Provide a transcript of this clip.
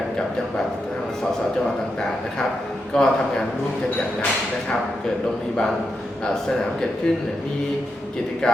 กับจังหวัดทางสสจต่างๆนะครับ ก็ทำงานร่วมกันอย่างหนักนะครับ เกิดโรงพยาบาลสนามเกิดขึ้นมีกิจกรรม